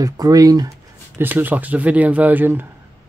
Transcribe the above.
Green. This looks like a civilian version.